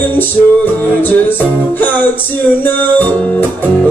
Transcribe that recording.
Can show you just how to know.